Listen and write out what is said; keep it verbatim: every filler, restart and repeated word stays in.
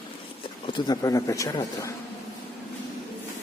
Отут, напевно, печера то.